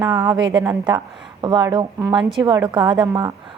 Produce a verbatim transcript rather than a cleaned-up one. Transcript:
నా ఆవేదనంతా. వాడు మంచివాడు కాదమ్మా.